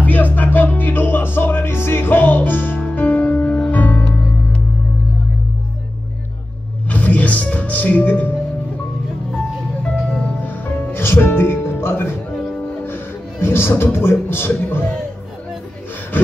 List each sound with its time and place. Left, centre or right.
0.0 s music: left
6.9 s music: left
10.4 s music: left